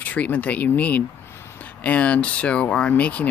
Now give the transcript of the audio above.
Treatment that you need. And so I'm making